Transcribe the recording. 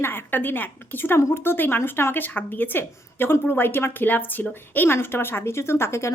একটা দিন কিছুটা মুহূর্ত তো এই মানুষটা আমাকে সাথ দিয়েছে, যখন পুরো বাড়িটি আমার খেলাফ ছিল, এই মানুষটা আমার সাথ দিয়েছে, তখন তাকে কেন?